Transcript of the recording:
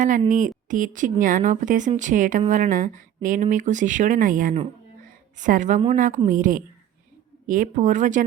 అన్నీ తీర్చి జ్ఞానోపదేశం చేయటం వలన నేను మీకు శిష్యుడినయ్యాను. సర్వము నాకు మీరే. ఏ పూర్వజన్మ.